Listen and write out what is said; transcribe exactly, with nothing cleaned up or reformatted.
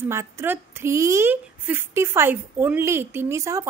ମାତ୍ର three fifty five only, ତିନିଶହ।